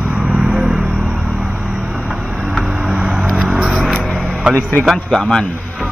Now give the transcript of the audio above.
Kelistrikan juga aman.